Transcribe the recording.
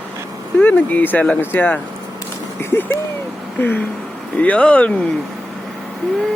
Nag-iisa lang siya. Yun.